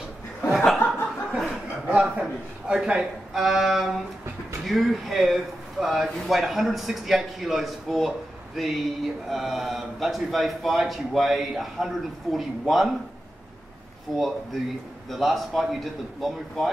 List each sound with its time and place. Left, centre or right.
1.3 s chuckle: right
2.7 s a man's voice: centre
14.1 s a man's voice: centre